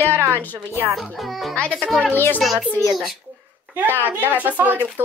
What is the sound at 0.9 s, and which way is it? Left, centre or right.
Speech, centre.